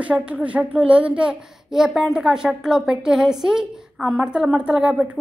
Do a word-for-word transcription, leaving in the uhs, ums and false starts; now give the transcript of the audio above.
షర్ట్లకు షర్ట్లు, లేదంటే ఏ ప్యాంటుకి ఆ షర్ట్లో పెట్టేసి ఆ మడతలు మడతలుగా పెట్టుకు.